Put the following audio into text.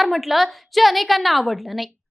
म्हटलं जे अनेकांना आवडलं नाही.